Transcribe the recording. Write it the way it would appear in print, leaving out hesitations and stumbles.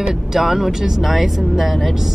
It done, which is nice, and then I just